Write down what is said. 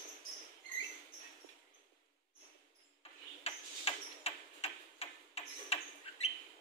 (no speech)